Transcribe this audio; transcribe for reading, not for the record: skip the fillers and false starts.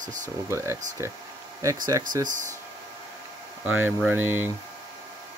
So we'll go to X, okay. X axis, I am running.